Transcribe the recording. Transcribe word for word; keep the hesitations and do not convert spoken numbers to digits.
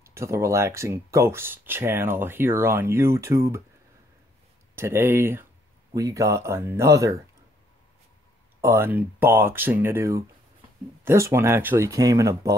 To the Relaxing Ghost channel here on YouTube. Today we got another unboxing to do. This one actually came in a box.